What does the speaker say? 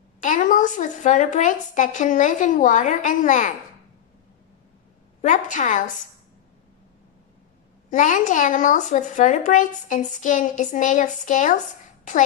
Animals with vertebrates that can live in water and land. Reptiles. Land animals with vertebrates and skin is made of scales, plates.